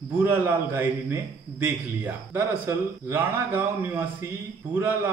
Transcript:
भूरालाल गायरी ने देख लिया। दरअसल राणा गांव निवासी भूरालाल।